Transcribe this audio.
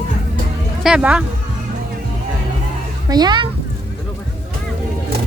แซ่บบ่ ไปยัง